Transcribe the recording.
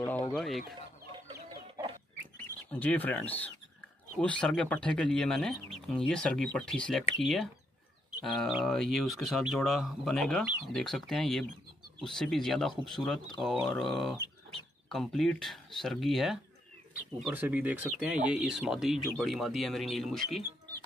जोड़ा होगा एक। जी फ्रेंड्स, उस सरगे पट्टे के लिए मैंने ये सरगी पट्टी सिलेक्ट की है। ये उसके साथ जोड़ा बनेगा, देख सकते हैं। ये उससे भी ज़्यादा खूबसूरत और कंप्लीट सरगी है। ऊपर से भी देख सकते हैं। ये इस मादी, जो बड़ी मादी है मेरी नील मुश्की।